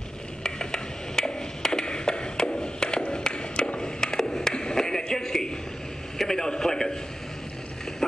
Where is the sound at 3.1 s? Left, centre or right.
Left.